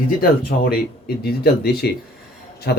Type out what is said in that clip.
Digital শহরে, এই digital দেশে।